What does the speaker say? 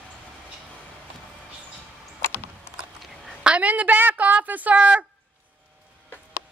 I'm in the back, officer!